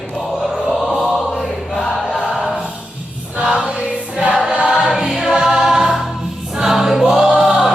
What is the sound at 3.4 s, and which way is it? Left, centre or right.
Choir, centre.